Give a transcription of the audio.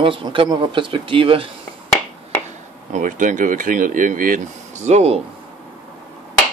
Aus Kameraperspektive. Aber ich denke, wir kriegen das irgendwie hin. So.